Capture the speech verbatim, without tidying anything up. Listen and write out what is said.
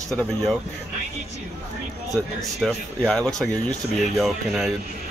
Instead of a yoke. Is it stiff? Yeah, it looks like there used to be a yoke, and I.